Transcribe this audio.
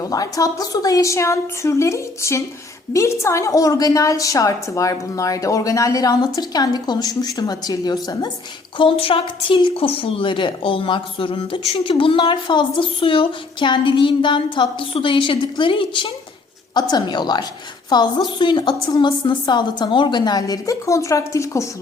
Tatlı suda yaşayan türleri için bir tane organel şartı var bunlarda. Organelleri anlatırken de konuşmuştum hatırlıyorsanız. Kontraktil kofulları olmak zorunda. Çünkü bunlar fazla suyu kendiliğinden tatlı suda yaşadıkları için atamıyorlar. Fazla suyun atılmasını sağlatan organelleri de kontraktil koful.